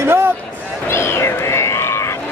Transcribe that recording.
Up.